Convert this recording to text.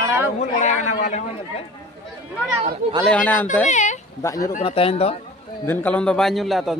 ᱩᱢᱩᱞ ᱵᱟᱲᱟᱭ ᱠᱟᱱᱟ ᱵᱚ ᱟᱞᱮ ᱦᱚᱸ, ᱧᱮᱞ ᱯᱮ᱾ ᱟᱞᱮ ᱦᱟᱱᱮ ᱦᱟᱱᱛᱮ ᱫᱟᱜ ᱧᱩᱨᱩᱜ ᱠᱟᱱᱟ ᱛᱮᱦᱮᱧ ᱫᱚ, ᱫᱤᱱ ᱠᱟᱞᱚᱢ ᱫᱚ ᱵᱟᱭ ᱧᱩᱨ ᱞᱮᱜᱼᱟ ᱛᱚ᱾